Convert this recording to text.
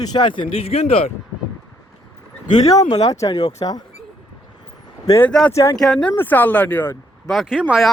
Düşersin. Düzgün dur. Gülüyor mu lan sen yoksa? Beyza, sen kendin mi sallanıyorsun? Bakayım ayağa.